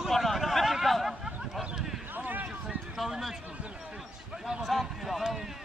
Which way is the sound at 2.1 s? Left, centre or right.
Right.